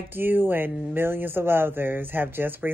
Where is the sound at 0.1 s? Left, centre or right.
Right.